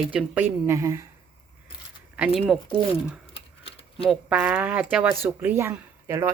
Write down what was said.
จนปิ้นนะฮะ อันนี้หมกกุ้ง หมกปลาเจ้าว่าสุกหรือยัง เดี๋ยวรอ